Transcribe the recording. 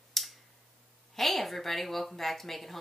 Hey everybody, welcome back to Making Home.